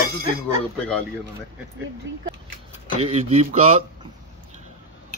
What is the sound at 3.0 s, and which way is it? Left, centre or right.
Speech, right.